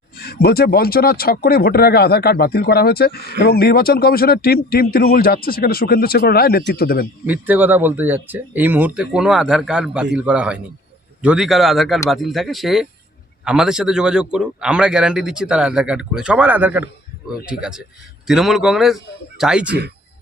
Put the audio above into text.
বলছে বঞ্চনার ছক করে ভোটের আগে আধার কার্ড বাতিল করা হয়েছে এবং নির্বাচন কমিশনের টিম টিম তৃণমূল যাচ্ছে, সেখানে সুখেন্দু শেখর রায় নেতৃত্ব দেবেন। মিথ্যে কথা বলতে যাচ্ছে। এই মুহূর্তে কোনো আধার কার্ড বাতিল করা হয়নি। যদি কারো আধার কার্ড বাতিল থাকে, সে আমাদের সাথে যোগাযোগ করুক, আমরা গ্যারান্টি দিচ্ছি তার আধার কার্ড করে। সবার আধার কার্ড ঠিক আছে। তৃণমূল কংগ্রেস চাইছে।